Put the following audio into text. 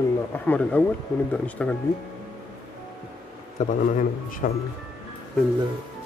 الأحمر الأول ونبدأ نشتغل بيه. طبعا أنا هنا مش هعمل.